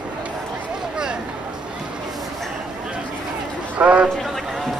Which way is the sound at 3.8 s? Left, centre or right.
Right.